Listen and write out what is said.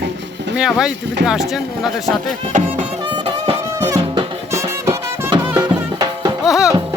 মিয়া ভাই ইতিমধ্যে আসছেন ওনাদের সাথে। ওহো।